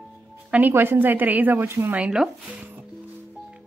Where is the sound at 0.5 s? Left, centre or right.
Right.